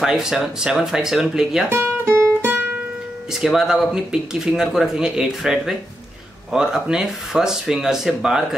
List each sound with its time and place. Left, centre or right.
0.0 s speech: centre
1.7 s music: right
3.5 s speech: centre